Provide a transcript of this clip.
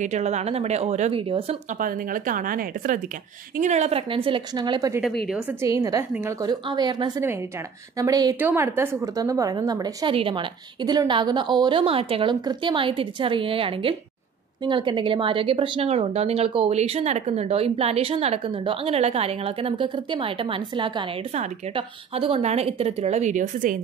ുള്ളതാണ് നമ്മുടെ ഓരോ വീഡിയോസും. അപ്പോൾ അത് നിങ്ങൾ കാണാനായിട്ട് ശ്രദ്ധിക്കാം. ഇങ്ങനെയുള്ള പ്രഗ്നൻസി ലക്ഷണങ്ങളെ പറ്റിയിട്ട് വീഡിയോസ് ചെയ്യുന്നത് നിങ്ങൾക്കൊരു അവയർനെസ്സിന് വേണ്ടിയിട്ടാണ്. നമ്മുടെ ഏറ്റവും അടുത്ത സുഹൃത്തെന്ന് പറയുന്നത് നമ്മുടെ ശരീരമാണ്. ഇതിലുണ്ടാകുന്ന ഓരോ മാറ്റങ്ങളും കൃത്യമായി തിരിച്ചറിയുകയാണെങ്കിൽ നിങ്ങൾക്ക് എന്തെങ്കിലും ആരോഗ്യ പ്രശ്നങ്ങളുണ്ടോ, നിങ്ങൾക്ക് ഓവുലേഷൻ നടക്കുന്നുണ്ടോ, ഇംപ്ലാന്റേഷൻ നടക്കുന്നുണ്ടോ, അങ്ങനെയുള്ള കാര്യങ്ങളൊക്കെ നമുക്ക് കൃത്യമായിട്ട് മനസ്സിലാക്കാനായിട്ട് സാധിക്കും കേട്ടോ. അതുകൊണ്ടാണ് ഇത്തരത്തിലുള്ള വീഡിയോസ് ചെയ്യുന്നത്.